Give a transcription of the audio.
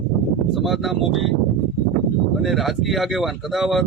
સમાજના મોભી અને રાજકીય આગેવાન કદાવર.